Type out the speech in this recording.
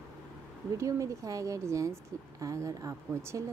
Video में दिखाए गए डिज़ाइंस की अगर आपको अच्छे लगे।